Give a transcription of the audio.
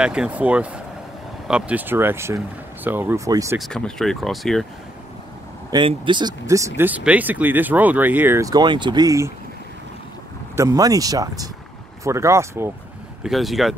Back and forth up this direction. So Route 46 coming straight across here. And this road right here is going to be the money shot for the gospel, because you got